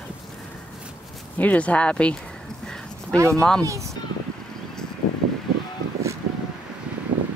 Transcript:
You're just happy to be with Mom.